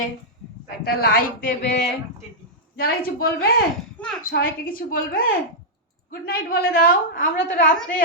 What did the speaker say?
একটা লাইক দেবে। যারা কিছু বলবে, সবাইকে কিছু বলবে, গুড নাইট বলে দাও। আমরা তো রাত্রে।